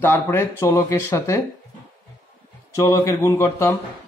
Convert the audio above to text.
তারপরে চলকের সাথে চলকের গুণ করতাম।